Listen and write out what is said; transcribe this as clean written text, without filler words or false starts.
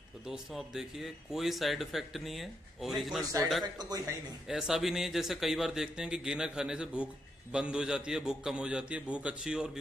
तो दोस्तों आप देखिए, कोई साइड इफेक्ट नहीं है, ओरिजिनल प्रोडक्ट तो कोई है ही नहीं। ऐसा भी नहीं है जैसे कई बार देखते हैं कि गेनर खाने से भूख बंद हो जाती है, भूख कम हो जाती है, भूख अच्छी और।